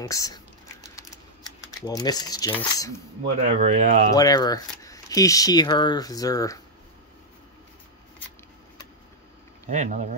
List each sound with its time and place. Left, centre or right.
0.0 s speech: centre
0.9 s typing: centre
3.4 s speech: right
4.1 s speech: centre
9.7 s speech: right